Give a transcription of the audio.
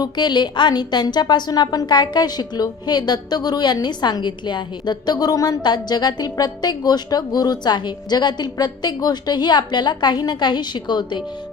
केले आणि त्यांच्यापासून आपण काय काय शिकलो हे दत्तगुरू यांनी सांगितले आहे. दत्तगुरू म्हणतात, जगातील प्रत्येक गोष्ट गुरुच आहे. जगातील प्रत्येक गोष्ट ही आपल्याला काही ना काही शिकवते.